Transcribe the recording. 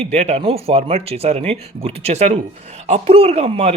డేటాను ఫార్మాట్ చేశారని గుర్తు చేశారు. అప్రూవర్గా మారిన.